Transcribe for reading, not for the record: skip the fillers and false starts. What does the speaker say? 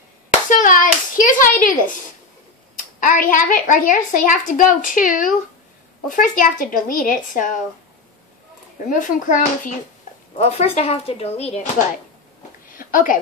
So guys, here's how you do this. I already have it right here, so you have to go to, well, first you have to delete it, so remove from Chrome if you, well, first I have to delete it, but, okay.